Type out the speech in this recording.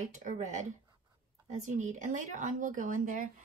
White or red as you need. And later on we'll go in there.